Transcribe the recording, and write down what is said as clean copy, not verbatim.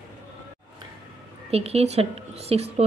देखिए 6 रो।